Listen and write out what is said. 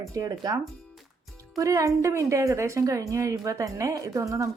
വഴറ്റിയെടുക്കാം. ഒരു 2 മിനിറ്റ് ഏകദേശം കഴിഞ്ഞ് കഴിയുമ്പോൾ തന്നെ ഇതൊന്ന് നമുക്ക്